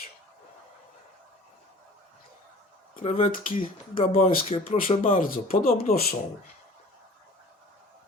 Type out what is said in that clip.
Krewetki gabońskie, proszę bardzo, podobno są.